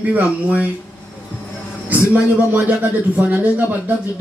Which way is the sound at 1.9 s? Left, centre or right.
Right.